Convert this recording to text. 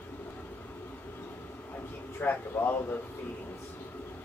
I keep track of all the feedings.